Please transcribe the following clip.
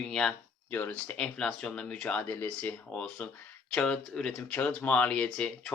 Dünya diyoruz, işte enflasyonla mücadelesi olsun. Kağıt üretim, kağıt maliyeti çok.